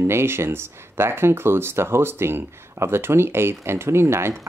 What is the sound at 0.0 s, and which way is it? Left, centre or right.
Speech, right.